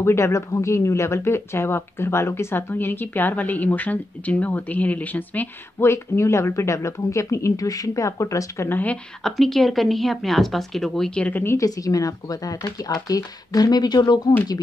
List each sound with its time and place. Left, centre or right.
0.0 s speech: left
5.8 s speech: left
8.6 s speech: left
9.2 s speech: centre
11.1 s speech: centre
11.4 s speech: left